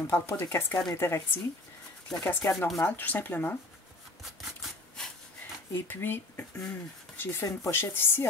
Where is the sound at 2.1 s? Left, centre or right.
Centre.